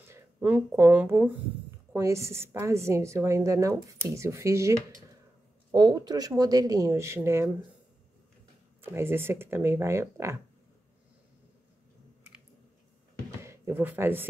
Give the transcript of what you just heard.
Um combo com esses parzinhos. Eu ainda não fiz, eu fiz de outros modelinhos, né? Mas esse aqui também vai entrar. Eu vou fazer.